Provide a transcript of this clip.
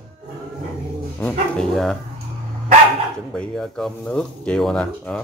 Thì chuẩn bị cơm nước chiều rồi nè. Đó.